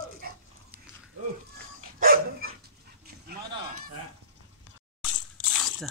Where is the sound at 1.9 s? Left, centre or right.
Right.